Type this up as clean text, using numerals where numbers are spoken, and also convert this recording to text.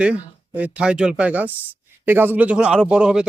এই থাই জলপাই গাছ, এই গাছগুলো যখন আরো বড় হবে।